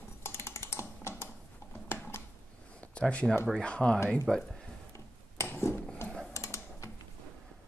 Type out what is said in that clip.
It's actually not very high, but.